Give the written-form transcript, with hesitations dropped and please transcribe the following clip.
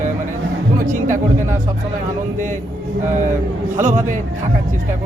মানে কোনো চিন্তা করবে না, সবসময় আনন্দে ভালোভাবে থাকার চেষ্টা করবে।